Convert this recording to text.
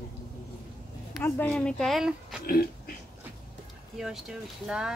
At doña Micaela. Tyox che wuchlal.